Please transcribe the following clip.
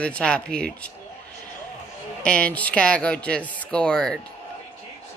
The top huge. And Chicago just scored.